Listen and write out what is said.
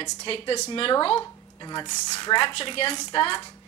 Let's take this mineral and let's scratch it against that.